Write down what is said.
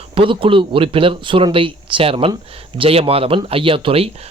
பொதுக்குழு உறுப்பினர் சுரண்டை சேர்மன் ஜெயமாதவன், ஐயாத்துரை,